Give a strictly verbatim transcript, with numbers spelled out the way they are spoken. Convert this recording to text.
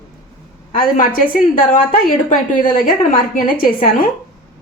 అది మర్చేసిన తర్వాత ఏడు పాయింట్ టూ దగ్గర ఇక్కడ మార్కింగ్ అనేది చేశాను.